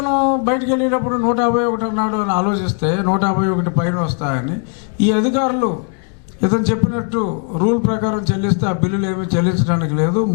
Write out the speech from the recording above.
బయటికి వెళ్ళేటప్పుడు 151 అన్నాడు అని ఆలోచిస్తే 151 పైన వస్తాయని ఈ అధికారులు ఇతను చెప్పినట్టు రూల్ ప్రకారం చెల్లిస్తే ఆ బిల్లులు ఏమీ చెల్లించడానికి లేదు.